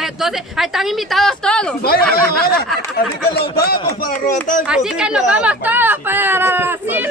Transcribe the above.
Entonces, ahí están invitados todos. Vaya, vaya, vaya. Así que nos vamos para Roatán. Así que nos vamos todos para Brasil.